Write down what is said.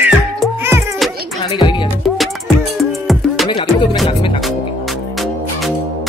हाँ नहीं जा रही, नहीं जा रही। मैं खिलाती हूँ, ओके मैं खिलाती हूँ, मैं खिलाती हूँ, ओके।